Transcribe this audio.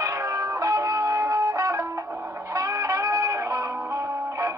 (no speech)